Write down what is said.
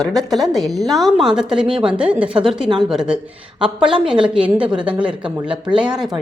வருடத்தில் இந்த எல்லா மாதத்துலையுமே வந்து இந்த சதுர்த்தி நாள் வருது. அப்போல்லாம் எங்களுக்கு எந்த விரதங்களும் இருக்க முடியல. பிள்ளையாரை.